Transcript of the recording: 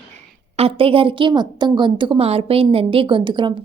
అత్తయ్య గారికి మొత్తం గొంతుకు మారిపోయిందండి. గొంతుకు రొంప.